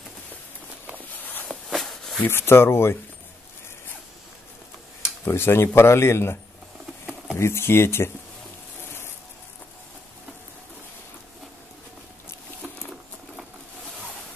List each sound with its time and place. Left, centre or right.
1.1 s a sound: left
1.5 s a sound: centre
2.2 s speech: left
5.2 s speech: left
7.3 s speech: left
12.6 s patter: right